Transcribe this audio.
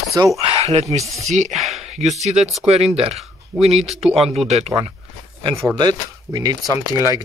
So let me see, you see that square in there? We need to undo that one, and for that we need something like